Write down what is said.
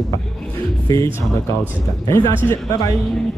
板，非常的高级感。感谢大家，谢谢，拜拜。